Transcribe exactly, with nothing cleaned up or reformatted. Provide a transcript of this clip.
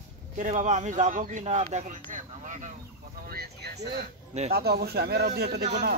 কে রে বাবা, আমি যাবো কি না দেখো। তা তো অবশ্যই, আমি আর দুই একটা দেখবো না।